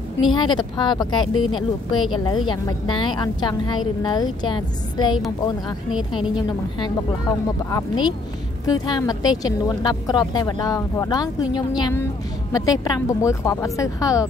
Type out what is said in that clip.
នេះហើយលទ្ធផលបកែឌឺអ្នកលក់ពេកឥឡូវយ៉ាងម៉េចដែរអន់ចង់ហើយឬនៅចាស្ដីបងប្អូនទាំងអស់គ្នាថ្ងៃនេះខ្ញុំនឹងបង្ហាញបុកល្ហុងមកប្រអប់នេះគឺថាម្ទេសចំនួន10គ្រាប់តែម្ដងរាល់ដងគឺខ្ញុំញ៉ាំម្ទេស5 6គ្រាប់អត់សូវហឹរ។